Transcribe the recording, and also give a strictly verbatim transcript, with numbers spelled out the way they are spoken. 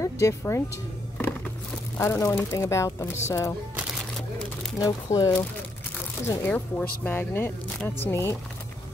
They're different. I don't know anything about them, so no clue. There's an Air Force magnet. That's neat.